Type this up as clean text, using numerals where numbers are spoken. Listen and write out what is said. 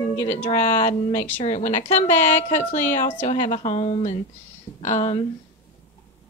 And get it dried and make sure when I come back, hopefully I'll still have a home. And